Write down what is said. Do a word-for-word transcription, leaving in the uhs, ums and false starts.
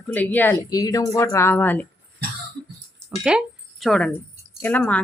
వెయ్యాలి, వేయడం కూడా రావాలి. ఓకే, చూడండి ఇలా.